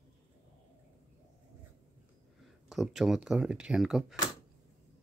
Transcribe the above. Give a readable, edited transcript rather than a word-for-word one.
খুব চমৎকার একটি হ্যান্ডকাপ।